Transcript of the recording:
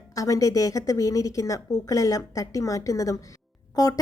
അവന്റെ ദേഹത്ത് വീണിരിക്കുന്ന പൂക്കളെല്ലാം തട്ടി മാറ്റുന്നതും. കോട്ടൺ.